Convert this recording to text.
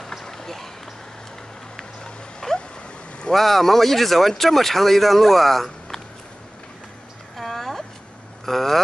哇，妈妈一直走完这么长的一段路啊！啊。啊。